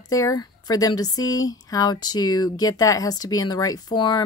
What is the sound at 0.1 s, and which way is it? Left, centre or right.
Speech, centre.